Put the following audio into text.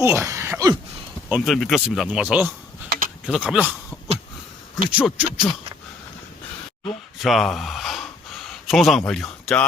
우와, 엄청 미끄럽습니다. 눈 와서 계속 갑니다. 그렇죠, 자, 송상 발견. 자.